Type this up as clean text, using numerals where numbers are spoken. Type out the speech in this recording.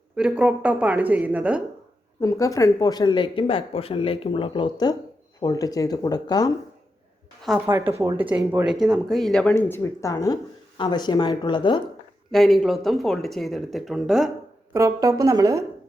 ഒരു ക്രോപ്പ് ടോപ്പാണ് ചെയ്യുന്നത്. നമുക്ക് ഫ്രണ്ട് പോർഷനിലേക്കും ബാക്ക് പോർഷനിലേക്കുമുള്ള ക്ലോത്ത് ഫോൾഡ് ചെയ്ത് കൊടുക്കാം. ഹാഫായിട്ട് ഫോൾഡ് ചെയ്യുമ്പോഴേക്ക് നമുക്ക് 11 ഇഞ്ച് വിഡ്ത്താണ് ആവശ്യമായിട്ടുള്ളത്. ലൈനിങ് ക്ലോത്തും ഫോൾഡ് ചെയ്തെടുത്തിട്ടുണ്ട്. ക്രോപ്പ് ടോപ്പ് നമ്മൾ